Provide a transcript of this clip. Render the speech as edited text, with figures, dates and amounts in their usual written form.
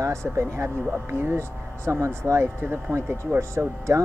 Gossip, and have you abused someone's life to the point that you are so dumb?